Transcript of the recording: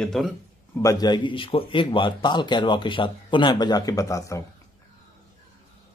धुन बज जाएगी। इसको एक बार ताल कैरवा के साथ पुनः बजा के बताता हूँ।